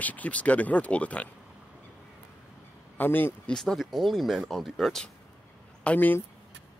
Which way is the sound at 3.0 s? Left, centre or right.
Left.